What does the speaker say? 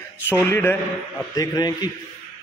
Solid है। आप देख रहे हैं कि।